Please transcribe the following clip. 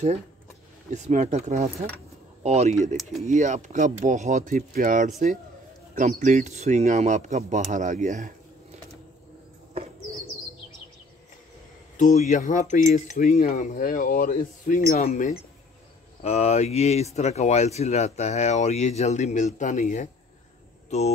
है, इसमें अटक रहा था। और ये देखिए, ये आपका बहुत ही प्यार से complete swing arm आपका बाहर आ गया है। तो यहाँ पे ये स्विंग आर्म है और इस स्विंग आर्म में ये इस तरह का ऑयल सील रहता है और ये जल्दी मिलता नहीं है। तो।